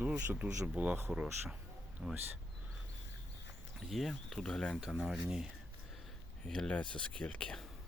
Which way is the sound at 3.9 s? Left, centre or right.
Centre.